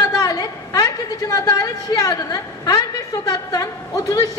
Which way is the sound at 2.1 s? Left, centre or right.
Left.